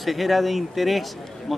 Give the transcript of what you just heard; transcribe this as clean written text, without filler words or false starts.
Era de interés.